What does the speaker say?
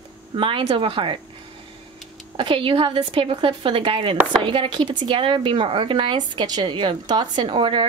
Minds over heart. Okay, you have this paperclip for the guidance. So you got to keep it together, be more organized, get your thoughts in order.